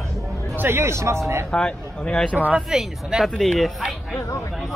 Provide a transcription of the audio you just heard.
じゃあ用意しますね。はい、お願いします。 2つでいいんですよね。 2つでいいです。はい。